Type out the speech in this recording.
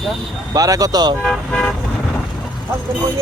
ভাড়া কত?